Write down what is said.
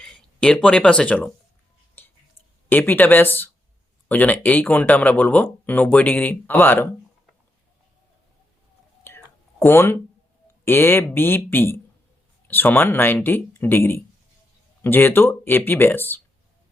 এরপর এপাশে চলো, এপিটা ব্যাস, ওই জন্য এই কোণটা আমরা বলবো 90 ডিগ্রি। আবার কোণ ABP সমান 90 ডিগ্রি, যেহেতু এপি ব্যাস।